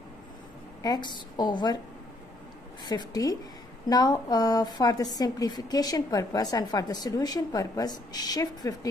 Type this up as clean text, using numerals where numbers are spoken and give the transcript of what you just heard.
X over 50. Now for the simplification purpose and for the solution purpose, shift 50.